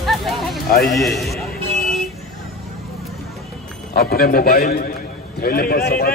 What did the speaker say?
आइए अपने मोबाइल थैले पर सवार।